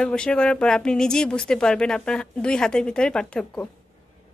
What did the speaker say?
পরিষ্কার করার পর আপনি নিজেই বুঝতে পারবেন আপনার দুই হাতের ভিতরে পার্থক্য।